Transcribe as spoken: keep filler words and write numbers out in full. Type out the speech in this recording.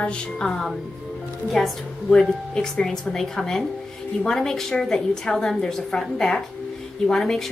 Um, guest would experience when they come in. You wanna make sure that you tell them there's a front and back. You wanna make sure